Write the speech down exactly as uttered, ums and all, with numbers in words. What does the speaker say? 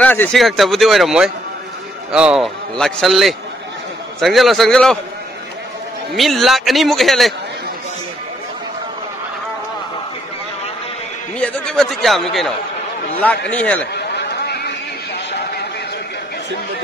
ꯁꯤ ꯈꯛꯇꯕꯨꯗꯤ ꯑꯣꯏꯔꯝꯃꯣꯏ। ꯑꯧ ꯂꯥꯛꯁꯜꯂꯤ, ꯆꯪꯁꯤꯜꯂꯣ ꯆꯪꯁꯤꯜꯂꯣ꯫ ꯃꯤ ꯂꯥꯛ ꯑꯅꯤꯃꯨꯛ ꯍꯦꯜꯂꯦ। ꯃꯤ ꯑꯗꯨꯛꯀꯤ ꯃꯇꯤꯛ ꯌꯥꯝꯃꯤ ꯀꯩꯅꯣ, ꯂꯥꯛ ꯑꯅꯤ ꯍꯦꯜꯂꯦ।